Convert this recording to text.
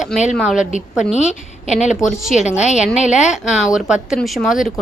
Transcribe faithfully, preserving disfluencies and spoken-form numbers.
மேல் மாவில் டிப் பண்ணி எண்ணெயில் பொரித்து எடுங்க. எண்ணெயில் ஒரு பத்து நிமிஷமாவது இருக்கும்.